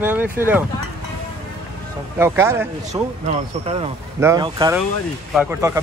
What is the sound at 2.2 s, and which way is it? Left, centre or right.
Speech, centre.